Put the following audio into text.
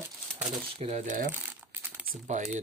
بحال هاد الشكل هدايا، صباعيه.